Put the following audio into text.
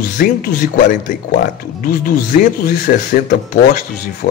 244 dos 260 postos